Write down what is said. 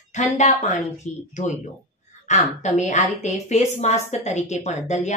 ઠંડા પાણીથી ધોઈ લો. આમ તમે આ રીતે ફેસ માસ્ક તરીકે પણ દલિયા.